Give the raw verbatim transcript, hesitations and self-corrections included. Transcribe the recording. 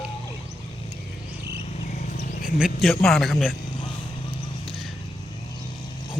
เป็นเม็ดเยอะมากนะครับเนี่ย ผม